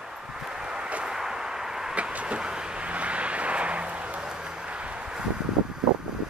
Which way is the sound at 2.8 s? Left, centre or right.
Right.